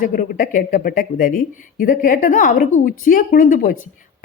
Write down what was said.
ராஜகுரு கிட்ட கேட்கப்பட்ட உதவி. இதை கேட்டதும் அவருக்கு உச்சியே குளிந்து போச்சு.